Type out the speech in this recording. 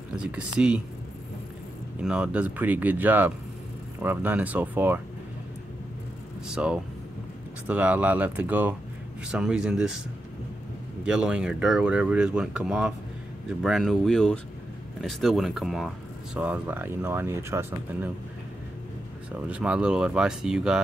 As you can see, you know, it does a pretty good job where I've done it so far. So still got a lot left to go. For some reason, this yellowing or dirt or whatever it is wouldn't come off. It's brand new wheels and it still wouldn't come off. So I was like, you know, I need to try something new. So just my little advice to you guys.